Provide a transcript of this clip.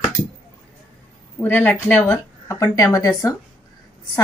पुऱ्या लाटल्यावर आपण त्यामध्ये असं.